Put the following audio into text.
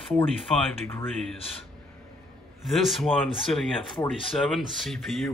45 degrees. This one sitting at 47, CPU